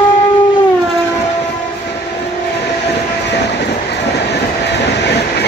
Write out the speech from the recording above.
(no speech)